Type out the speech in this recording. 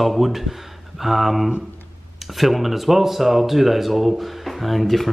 Wood filament as well, so I'll do those all in different